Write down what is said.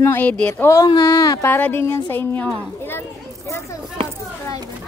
No edit. Oo nga, para din yan sa inyo. Ilan subscriber?